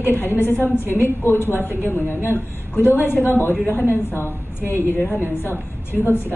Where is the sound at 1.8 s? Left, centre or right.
Left.